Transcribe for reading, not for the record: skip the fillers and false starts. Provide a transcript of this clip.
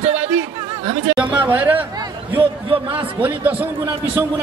हामी चाहिँ जम्मा भएर यो मास भोलि 10औं गुणा 20औं गुणा।